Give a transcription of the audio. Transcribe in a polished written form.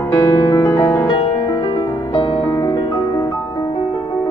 (no speech)